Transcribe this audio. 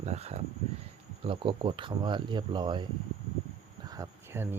นะครับ เราก็กดคำว่าเรียบร้อย นะครับ แค่นี้